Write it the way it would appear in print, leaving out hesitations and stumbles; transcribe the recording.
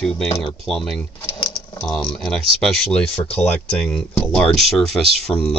Tubing or plumbing, and especially for collecting a large surface from